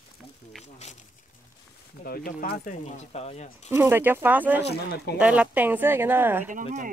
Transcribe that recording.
Ntawv cov fab xwb, ntawv laj tees xwb no.